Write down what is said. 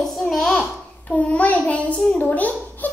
대신에 동물 변신놀이.